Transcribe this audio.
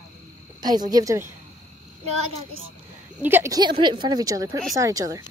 Paisley, give it to me. No, I got this. You can't put it in front of each other. Put it beside each other.